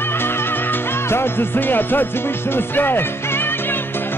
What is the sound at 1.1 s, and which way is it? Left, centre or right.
Music, left.